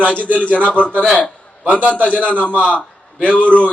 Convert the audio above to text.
ರಾಜ್ಯದಲ್ಲಿ ಜನ ಬರ್ತಾರೆ. ಬಂದಂತ ಜನ ನಮ್ಮ ಬೇವೂರು.